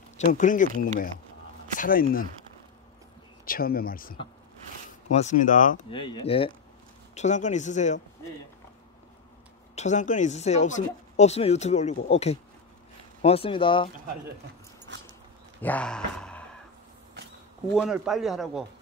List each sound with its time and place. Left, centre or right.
0.2 s speech: left
1.8 s speech: left
3.4 s speech: left
9.8 s speech: left
14.9 s dog: right
15.6 s speech: centre
17.7 s speech: centre